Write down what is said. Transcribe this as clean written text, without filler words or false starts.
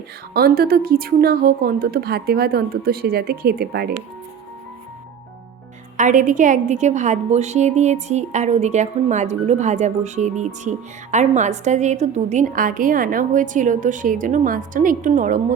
অন্তত কিছু না হোক, অন্তত ভাতে ভাত অন্তত সে যাতে খেতে পারে। আর এদিকে একদিকে ভাত বসিয়ে দিয়েছি, আর ওদিকে এখন মাছগুলো ভাজা বসিয়ে দিয়েছি। আর মাছটা যেহেতু দুদিন আগেই আনা হয়েছিল, তো সেই জন্য মাছটা না একটু নরম।